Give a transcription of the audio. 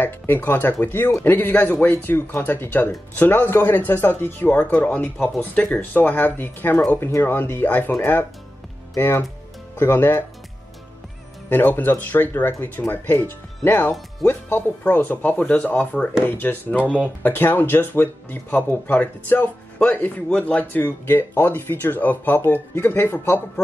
In contact with you, and it gives you guys a way to contact each other. So now let's go ahead and test out the QR code on the Popl sticker. So I have the camera open here on the iPhone app. Bam, click on that, and it opens up straight directly to my page. Now with Popl Pro, so Popl does offer a just normal account just with the Popl product itself. But if you would like to get all the features of Popl, you can pay for Popl Pro.